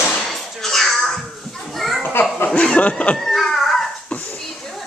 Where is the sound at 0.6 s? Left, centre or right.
Centre.